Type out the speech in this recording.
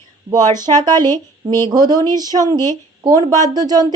বর্ষাকালে মেঘধ্বনির সঙ্গে কোন বাদ্যযন্ত্রের?